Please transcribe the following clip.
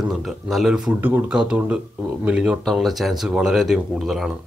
നല്ലൊരു food കൊടുക്കാത്തതുകൊണ്ട് മെലിഞ്ഞൊട്ടാനുള്ള chance വളരെയധികം കൂടുതലാണ്.